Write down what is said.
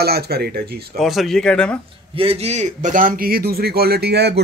आज का रेट है जी इसका। और सर ये क्या आइटम है? ये जी बादाम की ही दूसरी क्वालिटी है।